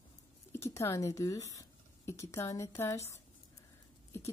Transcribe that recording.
2 tane düz, 2 tane ters, 2